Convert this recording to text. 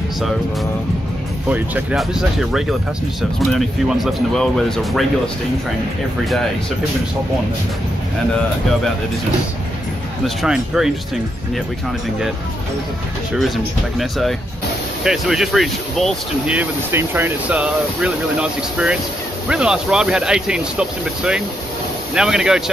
So thought you'd check it out. This is actually a regular passenger service, one of the only few ones left in the world where there's a regular steam train every day. So people can just hop on and go about their business on this train. Very interesting, and yet we can't even get tourism back in SA. Okay, so we just reached Walston here with the steam train. It's a really, really nice experience. Really nice ride. We had 18 stops in between. Now we're going to go check